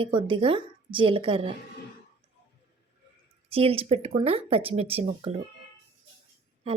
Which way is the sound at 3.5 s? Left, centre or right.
Right.